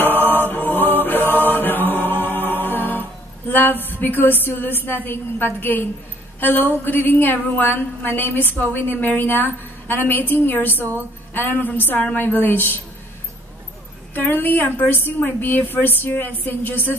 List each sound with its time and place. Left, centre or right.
0.0 s chant: left
3.9 s a woman's voice: left
14.1 s a woman's voice: left